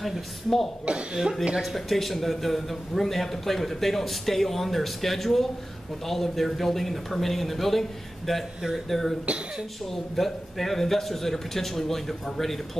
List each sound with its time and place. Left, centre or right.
0.0 s a man's voice: centre
0.9 s speech: right
1.6 s a man's voice: centre
9.2 s speech: right
10.1 s a man's voice: centre